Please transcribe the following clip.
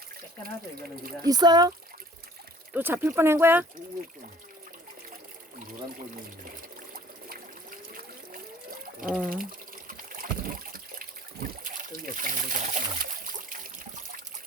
깨끗하죠, 이거는 그죠? 있어요? 또 잡힐 뻔한 거야? 그 위에 좀 노란 돌이 있는데. 어. 여기 없다, 그죠?